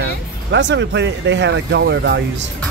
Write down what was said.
Last time we played it, they had like dollar values.